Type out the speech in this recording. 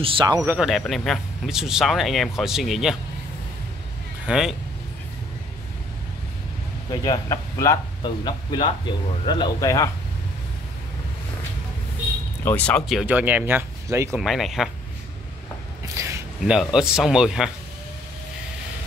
6 rất là đẹp anh em ha. Mitsu 6 này anh em khỏi suy nghĩ nha. Đấy. Ok chưa? Nắp glass, từ nắp glass rồi rất là ok ha. Rồi 6 triệu cho anh em nha. Lấy con máy này ha. NS60 ha.